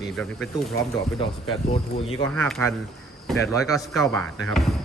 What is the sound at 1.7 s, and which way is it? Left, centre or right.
Speech, centre.